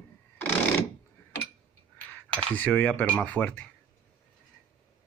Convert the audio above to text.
Así se oía, pero más fuerte.